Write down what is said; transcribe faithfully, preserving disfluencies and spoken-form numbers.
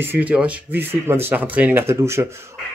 Wie fühlt ihr euch? Wie fühlt man sich nach dem Training, nach der Dusche?